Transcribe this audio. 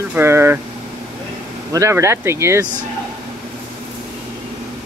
For whatever that thing is.